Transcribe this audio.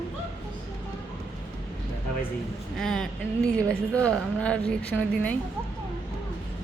ব্যথা পাইছি। হ্যাঁ, নিজে বেশি তো আমরা রিয়েকশনও দিই নাই।